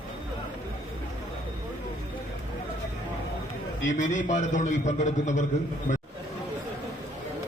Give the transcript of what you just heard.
ഈ മിനി മാരത്തോണിൽ പങ്കെടുക്കുന്നവർക്ക്.